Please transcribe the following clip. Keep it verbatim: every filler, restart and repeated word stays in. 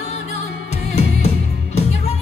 On me. Get ready.